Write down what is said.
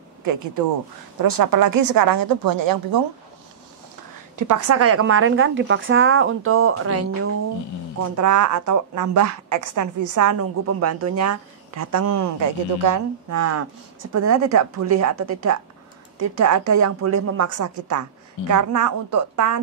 Kayak gitu. Terus apalagi sekarang itu banyak yang bingung, dipaksa kayak kemarin kan, dipaksa untuk renew kontrak atau nambah extend visa, nunggu pembantunya datang kayak gitu kan. Nah, sebenarnya tidak boleh atau tidak ada yang boleh memaksa kita. Karena untuk